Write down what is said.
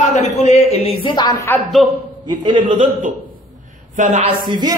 بتقول إيه؟ اللي يزيد عن حده يتقلب لضده. فمع ال severe.